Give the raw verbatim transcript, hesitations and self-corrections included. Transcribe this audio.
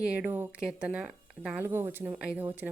ఏడో కీర్తన నాలుగో వచనం, ఐదో వచనం.